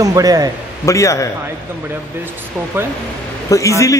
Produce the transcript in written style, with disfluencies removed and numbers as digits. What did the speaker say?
एकदम बढ़िया है। बढ़िया है। हाँ, एकदम बढ़िया, बेस्ट स्कोप है। तो इजीली।